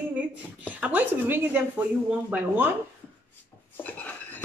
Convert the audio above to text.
It. I'm going to be bringing them for you one by one.